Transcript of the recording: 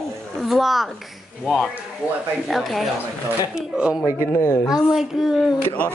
Vlog. Walk. Okay. Oh my goodness. Oh my god. Get off.